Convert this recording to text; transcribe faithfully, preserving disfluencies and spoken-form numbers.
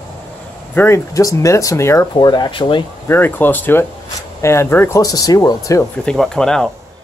Very, just minutes from the airport, actually. Very close to it. And very close to SeaWorld, too, if you're thinking about coming out.